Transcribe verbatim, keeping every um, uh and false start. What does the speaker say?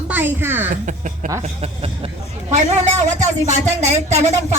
ใบค่ะ คอยรู้แล้วว่าเจ้าสีบาจังไหนแต่ว่าต้องฟัง。